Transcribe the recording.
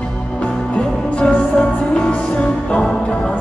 聽着殺子說當今晚。